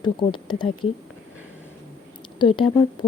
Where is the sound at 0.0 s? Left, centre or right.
Centre.